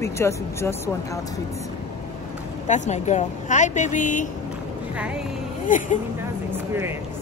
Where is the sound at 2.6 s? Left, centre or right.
Centre.